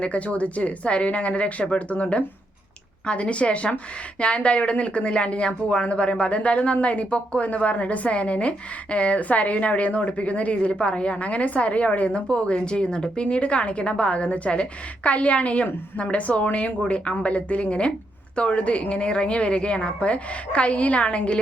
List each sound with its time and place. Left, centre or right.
0.0 s a woman's voice: left
12.3 s a woman's voice: centre